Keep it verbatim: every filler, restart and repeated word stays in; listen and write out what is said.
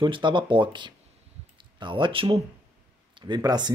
Onde estava a P O C. Tá ótimo. Vem pra cima.